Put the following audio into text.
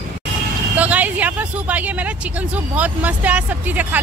तो गाइस यहाँ पर सूप आ गया मेरा, चिकन सूप बहुत मस्त है। आज सब चीज़ें खा।